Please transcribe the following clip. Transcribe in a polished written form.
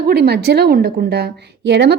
గుడి మధ్యలో ఉండకుండా ఎడమ.